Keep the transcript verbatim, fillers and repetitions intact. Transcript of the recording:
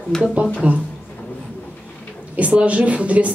Гопака. И, сложив две